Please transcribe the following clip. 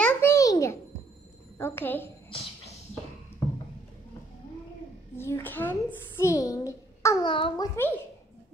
Nothing. Okay. You can sing along with me.